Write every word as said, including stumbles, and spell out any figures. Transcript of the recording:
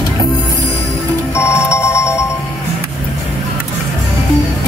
(no speech)